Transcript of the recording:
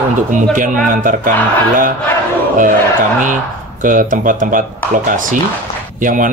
Untuk kemudian mengantarkan pula kami ke tempat-tempat lokasi yang mana.